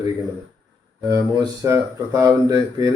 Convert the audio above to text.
ഇരിക്കുന്നത്. മോശ കർത്താവിന്റെ പേര്.